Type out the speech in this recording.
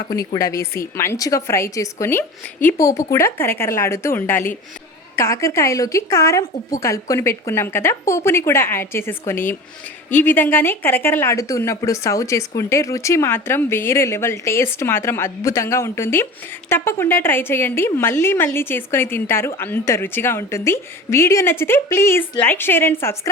ఆకుని కూడా వేసి మంచిగా ఫ్రై చేసుకొని ఈ పోపు కూడా కరకరలాడుతూ ఉండాలి. కాకరకాయలోకి కారం ఉప్పు కలుపుకొని పెట్టుకున్నాం కదా, పోపుని కూడా యాడ్ చేసేసుకొని ఈ విధంగానే కరకరలాడుతూ ఉన్నప్పుడు సర్వ్ చేసుకుంటే రుచి మాత్రం వేరే లెవెల్, టేస్ట్ మాత్రం అద్భుతంగా ఉంటుంది. తప్పకుండా ట్రై చేయండి, మళ్ళీ మళ్ళీ చేసుకొని తింటారు, అంత రుచిగా ఉంటుంది. వీడియో నచ్చితే please like, share and subscribe.